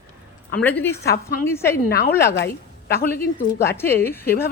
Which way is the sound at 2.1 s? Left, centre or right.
Centre.